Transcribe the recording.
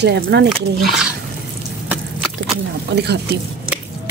Slab बनाने के लिए, तो फिर मैं आपको दिखाती हूँ।